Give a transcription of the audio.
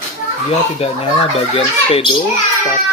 Dia tidak nyala bagian speedo.